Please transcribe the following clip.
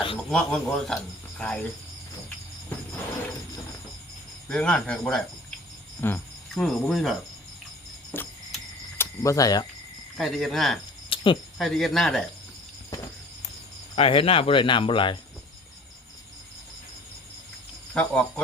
บักเงาะมันก็สั่นขาย เรื่องงานใครก็บ่ได้ อืม มือบ่มีแบบ บ่ใส่อะ ใครที่เอ็ดหน้า ใครที่เอ็ดหน้าได้ ไอ้เฮ็ดหน้าบ่ได้น้ำบ่ไหลาย ถ้าออก